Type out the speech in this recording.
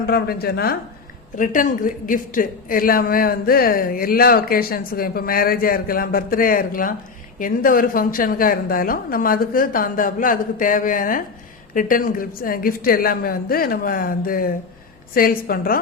பண்ணுறோம் அப்படின்னு சொன்னால், ரிட்டன் கிஃப்ட்டு எல்லாமே வந்து எல்லா ஒகேஷன்ஸுக்கும், இப்போ மேரேஜாக இருக்கலாம், பர்த்டேயாக இருக்கலாம், எந்த ஒரு ஃபங்க்ஷனுக்காக இருந்தாலும் நம்ம அதுக்கு தகுந்தாப்புல அதுக்கு தேவையான ரிட்டன் கிஃப்ட் எல்லாமே வந்து நம்ம வந்து சேல்ஸ் பண்ணுறோம்.